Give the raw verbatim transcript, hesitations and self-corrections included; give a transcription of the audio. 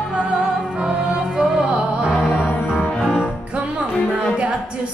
Fall, fall, fall. Come on now, got this.